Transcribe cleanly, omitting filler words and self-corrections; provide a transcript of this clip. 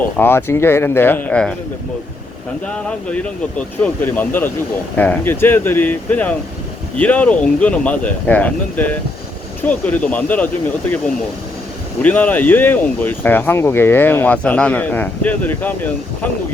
아, 진교 이런데요? 예. 그런데 뭐 잔잔한 거 이런 것도 추억거리 만들어주고 이게 쟤들이 그냥 일하러 온 거는 맞아요. 맞는데 추억거리도 만들어주면 어떻게 보면 우리나라에 여행 온 거일 수도 있어요. 한국에 여행 와서 나는, 나중에 쟤들이 가면 한국.